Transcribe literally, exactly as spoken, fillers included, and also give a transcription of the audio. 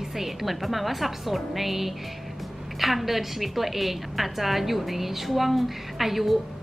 พิเศษ เหมือนประมาณว่าสับสนใน ทางเดินชีวิตตัวเอง อาจจะอยู่ในช่วงอายุ